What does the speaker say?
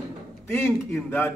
Think in that.